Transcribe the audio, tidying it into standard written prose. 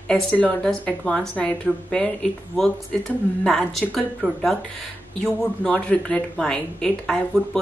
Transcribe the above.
Estée Lauder's Advanced Night Repair. It works. It's a magical product. You would not regret buying it. I would.